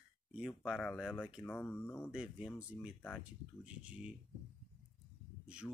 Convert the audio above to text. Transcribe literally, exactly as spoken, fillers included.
E o paralelo é que nós não devemos imitar a atitude de Judas.